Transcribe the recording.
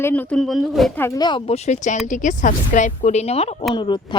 নতুন বন্ধু হয়ে থাকলে অবশ্যই চ্যানেলটিকে সাবস্ক্রাইব করে নেওয়ার অনুরোধ থাকবে।